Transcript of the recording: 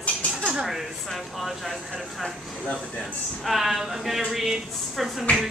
Piece of prose, so I apologize ahead of time. I love the dance. I'm going to read from something we